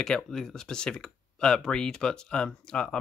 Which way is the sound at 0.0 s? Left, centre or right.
Centre.